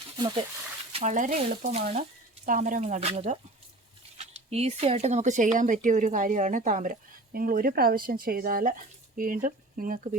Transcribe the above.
നമുക്ക് വളരെ എളുപ്പമാണ് താമര നടുന്നത്. ഈസി ആയിട്ട് നമുക്ക് ചെയ്യാൻ പറ്റിയ ഒരു കാര്യമാണ് താമര. നിങ്ങൾ ഒരു പ്രാവശ്യം ചെയ്താൽ വീണ്ടും നിങ്ങൾക്ക്.